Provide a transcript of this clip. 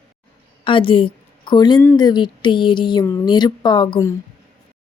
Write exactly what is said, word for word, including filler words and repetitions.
அது கொழுந்து விட்டு எரியும் நெருப்பாகும்.